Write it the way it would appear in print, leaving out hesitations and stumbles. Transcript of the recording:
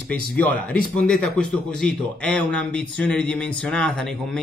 Space Viola. Rispondete a questo quesito, è un'ambizione ridimensionata nei commenti.